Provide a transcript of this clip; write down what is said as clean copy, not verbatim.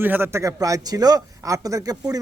2000 টাকা প্রাইস ছিল। আপনাদেরকে।